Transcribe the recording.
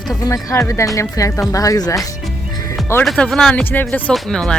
Tapınak harbiden Lempuyang'dan daha güzel. Orada tapınağın içine bile sokmuyorlar.